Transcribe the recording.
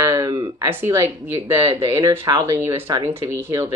I see like the inner child in you is starting to be healed.